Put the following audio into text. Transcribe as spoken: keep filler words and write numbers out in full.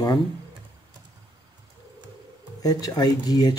One, H I G H.